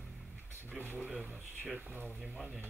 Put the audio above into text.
к себе более, значит, тщательного внимания.